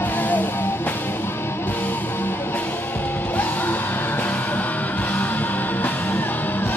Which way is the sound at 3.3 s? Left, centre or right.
Left.